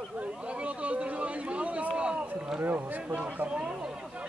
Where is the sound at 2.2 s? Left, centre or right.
Right.